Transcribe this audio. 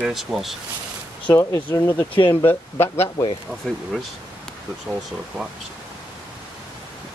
Base was. So is there another chamber back that way? I think there is. That's also collapsed.